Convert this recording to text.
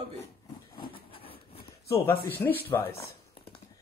So, was ich nicht weiß.